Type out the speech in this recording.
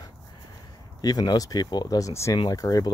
Even those people, it doesn't seem like are able